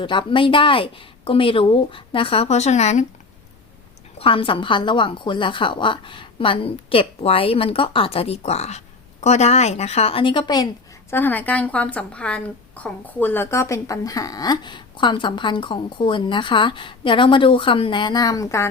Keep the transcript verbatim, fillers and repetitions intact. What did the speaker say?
รับไม่ได้ก็ไม่รู้นะคะ เพราะฉะนั้น ความสัมพันธ์ระหว่างคุณและเขาว่ามันเก็บไว้มันก็อาจจะดีกว่าก็ได้นะคะ อันนี้ก็เป็นสถานการณ์ความสัมพันธ์ของคุณแล้วก็เป็นปัญหาความสัมพันธ์ของคุณนะคะ เดี๋ยวเรามาดูคำแนะนำกัน